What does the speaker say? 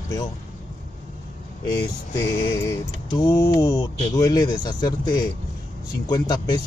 Peor. Tú te duele deshacerte 50 pesos.